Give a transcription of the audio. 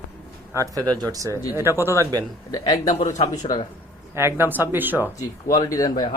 8 feather জড়ছে। এটা কত রাখবেন? এটা একদম পড়বে 2600 টাকা। একদম 2600। জি, কোয়ালিটি দেন ভাই।